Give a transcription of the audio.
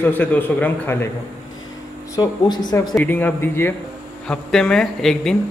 100 से 200 ग्राम खा लेगा। सो उस हिसाब से फीडिंग आप दीजिए। हफ्ते में एक दिन।